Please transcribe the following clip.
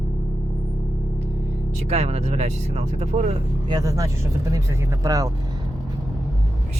Чекаємо на дозволяючий сигнал світофору. Я зазначу, що зупинився згідно правил.